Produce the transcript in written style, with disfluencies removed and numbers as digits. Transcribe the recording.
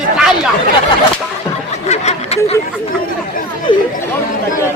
காரியம்.